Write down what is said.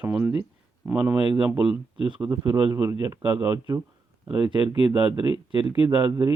ఉంది. మనం ఎగ్జాంపుల్ తీసుకుంటే ఫిరోజ్పూర్ జట్కా కావచ్చు, అలాగే చర్కీ దాద్రి.